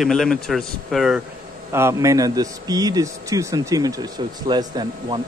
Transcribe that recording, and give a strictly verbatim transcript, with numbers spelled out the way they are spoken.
Millimeters per uh, minute. The speed is two centimeters, so it's less than one.